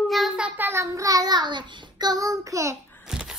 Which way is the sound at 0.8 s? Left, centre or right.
Right.